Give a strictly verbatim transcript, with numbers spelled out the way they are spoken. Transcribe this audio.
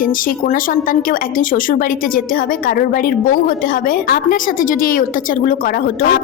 সেই কোনা সন্তানকেও একদিন শ্বশুর বাড়িতে যেতে হবে, কারোর বাড়ির বউ হতে হবে। আপনার সাথে যদি এই অত্যাচারগুলো করা হতো।